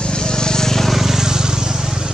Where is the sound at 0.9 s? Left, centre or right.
Centre.